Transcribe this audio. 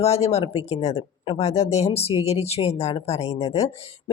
അഭിവാദ്യമർപ്പിക്കുന്നത്. അപ്പോൾ അത് അദ്ദേഹം സ്വീകരിച്ചു എന്നാണ് പറയുന്നത്.